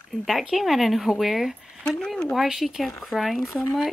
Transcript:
That came out of nowhere. Wondering why she kept crying so much.